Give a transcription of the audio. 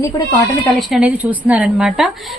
ఇది కూడా cotton collection అనేది చూస్తున్నారనమాట.